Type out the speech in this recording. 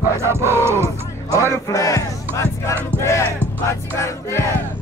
Faz a pose, olha o flash. Mata esse cara no pé, mata esse cara no pé.